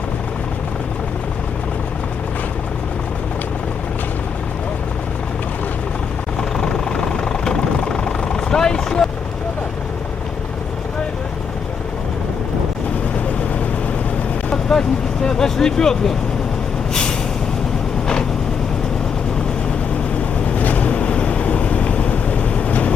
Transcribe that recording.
Пускай еще. Значит, лебедка.